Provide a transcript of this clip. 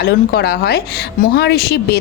পালন করা হয় মহর্ষি।